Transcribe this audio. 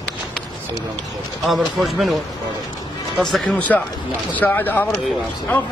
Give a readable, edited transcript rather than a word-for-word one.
آمر الفوج منو؟ قصدك المساعد؟ نعم. مساعد آمر الفوج. نعم.